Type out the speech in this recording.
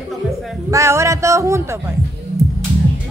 Va, ahora todos juntos, pues.